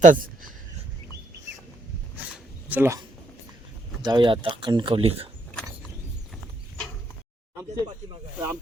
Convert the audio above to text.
चला जाऊया आता कणकवली.